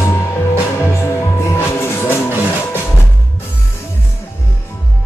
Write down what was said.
Para nos manter na ilusão.